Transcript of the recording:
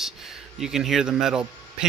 You can hear the metal.